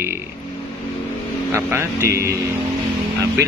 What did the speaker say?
Diambil.